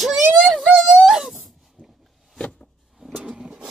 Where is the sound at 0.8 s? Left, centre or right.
Centre.